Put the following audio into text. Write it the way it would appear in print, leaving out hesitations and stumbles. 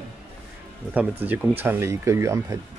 他们直接攻占了一个预安排。